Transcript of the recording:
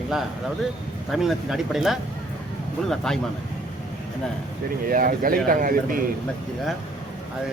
சரிங்களா? அதாவது தமிழினத்தின் அடிப்படையில் உங்களுக்கு நான் தாய் மாமன். என்ன? சரிங்க ஐயா, விலகிட்டாங்க, அது எப்படி? என்ன செஞ்சிருக்கேன்? அது.